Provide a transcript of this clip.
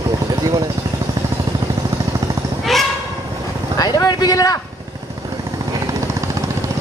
അതിനെ പേടിപ്പിക്കില്ലടാ.